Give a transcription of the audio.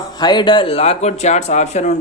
Hide locked charts option.